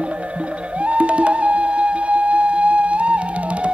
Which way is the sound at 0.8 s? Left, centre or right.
Right.